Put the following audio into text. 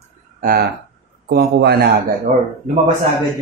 Kuwang-kuwa na agad or lumabas agad.